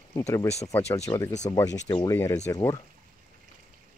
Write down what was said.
Nu trebuie să faci altceva decât să bagi niște ulei în rezervor.